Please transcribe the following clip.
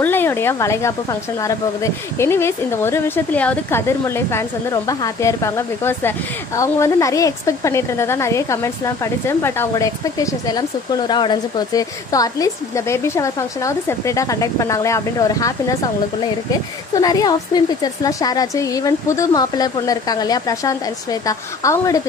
முல்லையோடைய வளைகாப்பு ஃபங்க்ஷன் வரப்போகுது. எனிவேஸ், இந்த ஒரு விஷயத்துலையாவது கதிர் முல்லை ஃபேன்ஸ் வந்து ரொம்ப ஹாப்பியாக இருப்பாங்க. Because அவங்க வந்து நிறைய எக்ஸ்பெக்ட் பண்ணிட்டு இருந்ததா நிறைய கமெண்ட்ஸ்லாம் படித்தேன். பட் அவங்களோட எக்ஸ்பெக்டேஷன்ஸ் எல்லாம் சுக்குநூறாக உடஞ்சு போச்சு. So at least இந்த பேபி ஷவர் ஃபங்க்ஷனாவது செப்பரேட்டாக கண்டக்ட் பண்ணாங்களே அப்படின்ற ஒரு ஹாப்பினஸ் அவங்களுக்குள்ளே இருக்குது. ஸோ நிறைய ஆஃப் ஸ்க்ரீன் பிக்சர்ஸ்லாம் ஷேர் ஆச்சு. ஈவன் புது மாப்பிள்ளை பொண்ணு இருக்காங்க இல்லையா, பிரசாந்த் அண்ட் ஸ்வேதா, அவங்களோட